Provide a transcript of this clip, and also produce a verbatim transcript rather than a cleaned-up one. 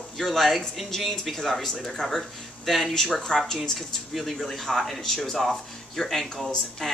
Your legs in jeans, because obviously they're covered, then you should wear crop jeans because it's really, really hot and it shows off your ankles. And